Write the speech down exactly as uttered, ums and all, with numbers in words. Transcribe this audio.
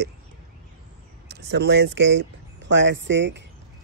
Some landscape plastic.